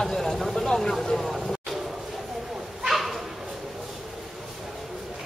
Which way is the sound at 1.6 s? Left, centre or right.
Centre.